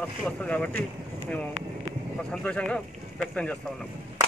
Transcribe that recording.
వస్తుంది కాబట్టి మేము సంతోషంగా వ్యక్తం చేస్తూ ఉన్నాం.